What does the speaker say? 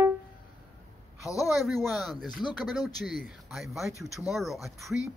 Hello everyone, it's Luca Benucci. I invite you tomorrow at 3